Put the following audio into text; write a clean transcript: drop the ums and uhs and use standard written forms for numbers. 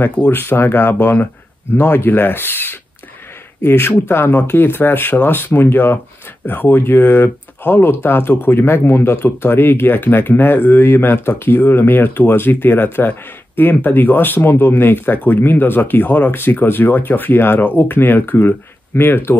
Országában nagy lesz. És utána két verssel azt mondja, hogy hallottátok, hogy megmondatott a régieknek, ne ölj, mert aki öl, méltó az ítéletre. Én pedig azt mondom néktek, hogy mindaz, aki haragszik az ő atyafiára ok nélkül, méltó.